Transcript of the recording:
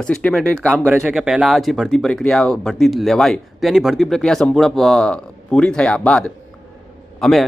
Systematic કામ કરે છે કે પહેલાં જે ભરતી પ્રક્રિયા, ભરતી લેવાય તો એની ભરતી પ્રક્રિયા સંપૂર્ણ પૂરી થયા બાદ અમે.